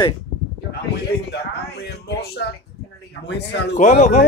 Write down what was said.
Está muy linda, está muy hermosa, muy saludable. ¿Cómo?